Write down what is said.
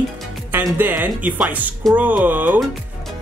And then if I scroll,